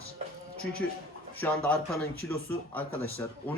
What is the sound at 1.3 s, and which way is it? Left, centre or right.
Speech, centre.